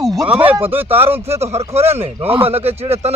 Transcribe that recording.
આમે બધુંય તારું છે તો હરખો રે ને. ગોબા નકે ચીડે તને.